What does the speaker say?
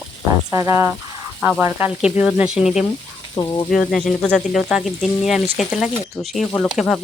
তাছাড়া আবার কালকে বিপদনাশিনী দেবো, তো বিপদনাশিনী পূজা দিলেও তো আগের দিন নিরামিষ খাইতে লাগে, তো সেই উপলক্ষে ভাবলাম।